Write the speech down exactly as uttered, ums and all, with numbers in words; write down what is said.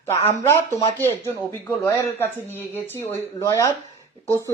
তো আমরা তোমাকে একজন অভিজ্ঞ লয়ারের কাছে নিয়ে গেছি। ওই লয়ার।